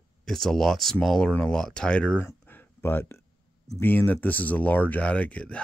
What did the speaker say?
It's a lot smaller and a lot tighter, but being that this is a large attic, it